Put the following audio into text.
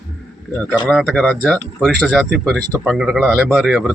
ಕರ್ನಾಟಕ ರಾಜ್ಯ ಪರಿಶಿಷ್ಟ ಜಾತಿ ಪರಿಶಿಷ್ಟ ಪಂಗಡಗಳ ಅಲೆಮಾರಿ ಅಭಿವೃದ್ಧಿ.